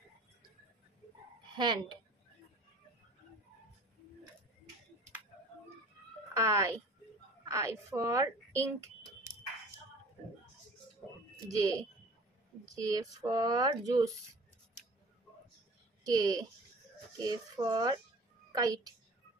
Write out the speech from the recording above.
Hand. I, I for ink. J, J for juice. K, K for kite.